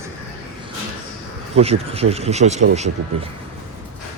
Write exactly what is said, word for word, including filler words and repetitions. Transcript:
Хочу щось, щось хороше купити.